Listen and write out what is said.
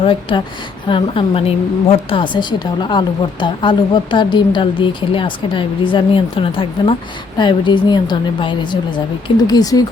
একটা মানে ভর্তা আছে, সেটা হলো আলু ভর্তা। আলু ভর্তা ডিম ডাল দিয়ে খেলে আজকে ডায়াবেটিস আর নিয়ন্ত্রণে থাকবে না, ডায়াবেটিস নিয়ন্ত্রণের বাইরে চলে যাবে। কিন্তু কিছুই।